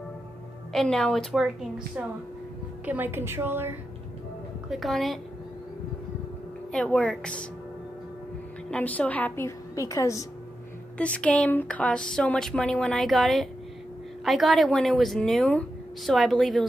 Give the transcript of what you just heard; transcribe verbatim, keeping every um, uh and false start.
And now it's working. So get my controller, click on it, it works. And I'm so happy because this game cost so much money when I got it. I got it when it was new, so I believe it was